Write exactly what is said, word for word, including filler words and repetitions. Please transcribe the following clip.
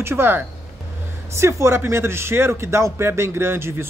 Cultivar. Se for a pimenta de cheiro, que dá um pé bem grande e